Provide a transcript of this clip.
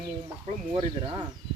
ಮಕ್ಕಳು ಮೂವರಿದ್ದೀರಾ?